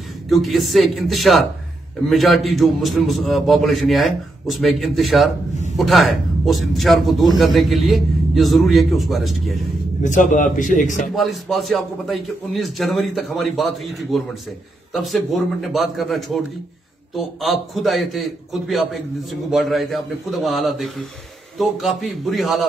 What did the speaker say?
क्योंकि इससे एक इंतशार, मेजॉरिटी जो मुस्लिम पॉपुलेशन यहाँ है उसमें एक इंतशार उठा है। उस इंतशार को दूर करने के लिए ये जरूरी है कि उसको अरेस्ट किया जाए। साहब, पिछले एक साल पॉलिसी आपको पता है कि 19 जनवरी तक हमारी बात हुई थी गवर्नमेंट से, तब से गवर्नमेंट ने बात करना छोड़ दी। तो आप खुद आए थे, खुद भी आप एक दिन सिंघू बॉर्डर आए थे, आपने खुद वहां हालात देखे, तो काफी बुरी हालात।